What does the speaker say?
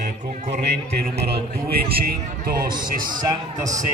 Concorrente numero 266.